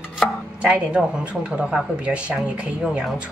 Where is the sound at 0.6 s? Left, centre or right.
Centre.